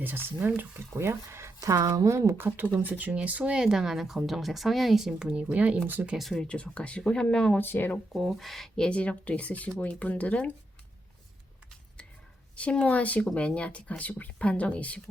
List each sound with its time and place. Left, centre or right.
0.0 s speech: right
0.9 s speech: right
1.6 s speech: right
2.8 s speech: right; by 5.3 s centre
5.3 s speech: centre
6.3 s speech: centre
7.6 s speech: left
8.1 s speech: centre; by 10.5 s left
12.5 s speech: centre